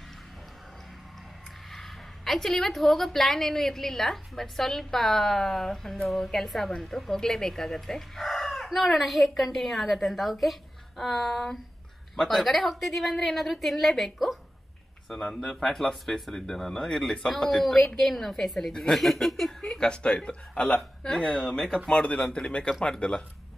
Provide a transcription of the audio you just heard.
Actually ಇವತ್ತು ಹೋಗೋ plan ಏನೂ ಇರಲಿಲ್ಲ, ಬಟ್ ಸ್ವಲ್ಪ ಒಂದು ಕೆಲಸ ಬಂತು, ಹೋಗ್ಲೇಬೇಕಾಗತ್ತೆ. ನೋಡೋಣ ಹೇಗೆ ಕಂಟಿನ್ಯೂ ಆಗತ್ತೆ ಅಂತ. ಓಕೆ, ಹೊರಗಡೆ ಹೋಗ್ತಿದೀವಿ ಅಂದ್ರೆ ಏನಾದ್ರೂ ತಿನ್ಲೇಬೇಕು. ಸೊ ನಂದು fat loss face ಅಲ್ಲಿ ಇದ್ದೆ ನಾನು, ಇರ್ಲಿ ಸ್ವಲ್ಪ. Weight gain face ಅಲ್ಲಿ ಇದ್ದೀವಿ. ಕಷ್ಟ ಆಯ್ತು ಅಲ್ಲ, ಮೇಕಪ್ ಮಾಡುದಿಲ್ಲ ಅಂತೇಳಿ ಮೇಕಪ್ ಮಾಡಿದೆಲ್ಲ.